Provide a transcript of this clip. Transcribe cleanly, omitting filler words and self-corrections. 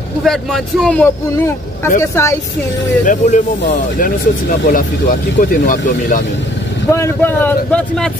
Gouvènman, di yon mo pou nou, paske se Ayisyen nou ye. Men pou le moman, lè nou soti nan Pò Lafitwa, ki kote nou ap dòmi la menm? Bò Ti.